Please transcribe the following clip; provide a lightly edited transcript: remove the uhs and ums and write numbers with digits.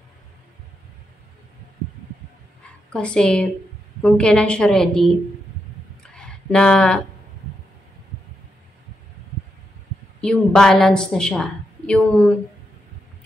Kasi kung kailan siya ready na yung balance na siya, yung